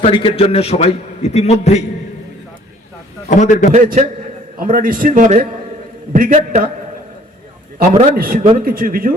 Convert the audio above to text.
তারিখের জন্য সবাই ইতিমধ্যেই আমাদের হয়েছে। আমরা নিশ্চিতভাবে ব্রিগেডটা আমরা নিশ্চিতভাবে কিছু কিছু।